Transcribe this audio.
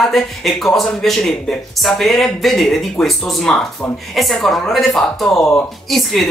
E cosa vi piacerebbe sapere e vedere di questo smartphone. E se ancora non l'avete fatto, iscrivetevi.